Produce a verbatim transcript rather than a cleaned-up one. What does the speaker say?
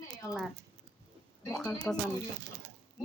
Bunlar. Bu kalp.